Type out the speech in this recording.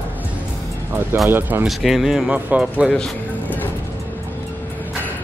All right, y'all trying to scan in, my five players.